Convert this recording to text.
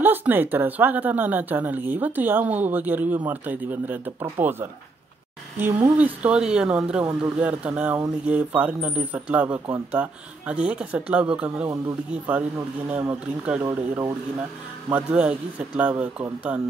Hello ಸ್ನೇಹಿತರೆ, ಸ್ವಾಗತ ನನ್ನ ಚಾನಲ್ಗೆ. ಇವತ್ತು ಯಾವ ಮೂವಿ ಬಗ್ಗೆ ರಿವ್ಯೂ ಮಾಡ್ತಾ ಇದ್ದೀವಿ ಅಂದರೆ the proposal. ಈ ಮೂವಿ ಸ್ಟೋರಿ ಏನು ಅಂದರೆ, ಒಂದು ಹುಡುಗ ಇರ್ತಾನೆ, ಅವನಿಗೆ ಫಾರಿನಲ್ಲಿ ಸೆಟ್ಲ್ ಆಗಬೇಕು ಅಂತ. ಅದು ಏಕೆ ಸೆಟ್ಲ್ ಆಗಬೇಕಂದ್ರೆ, ಒಂದು ಹುಡುಗಿ ಫಾರಿನ್ ಹುಡುಗಿನೇ ಗ್ರೀನ್ ಕಾರ್ಡ್ ಇರೋ ಹುಡುಗಿನ ಮದುವೆ ಆಗಿ ಸೆಟ್ಲ್ ಆಗಬೇಕು ಅಂತ.